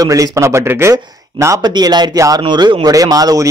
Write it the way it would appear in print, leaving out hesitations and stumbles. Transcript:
Release பண்ணப்பட்டிருக்கு. 47,600 உங்களுடைய மாத ஊதியம்.